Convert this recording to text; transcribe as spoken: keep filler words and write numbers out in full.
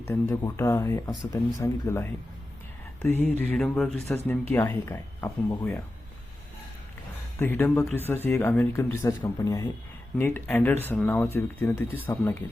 त्यांचा घोटाळा आहे असं त्यांनी सांगितलेलं आहे. तर ही हिंडनबर्ग रिसर्च नेमकी आहे काय, आपण बघूया. तर हिंडनबर्ग रिसर्च ही एक American research company आहे. नेट अँडरसन नावाच्या व्यक्तीने त्याची स्थापना केली.